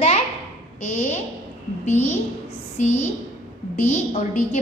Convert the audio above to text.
That A B C D और D के।